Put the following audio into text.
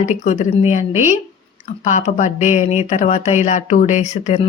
కుదిరింది అండి. పాప బర్త్డే అని, తర్వాత ఇలా 2 డేస్.